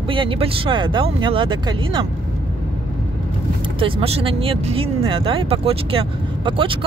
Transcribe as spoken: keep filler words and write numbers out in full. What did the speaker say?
Я небольшая, да, у меня Лада Калина. То есть машина не длинная, да, и по кочке, по кочкам.